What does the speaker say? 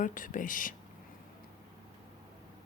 4, 5.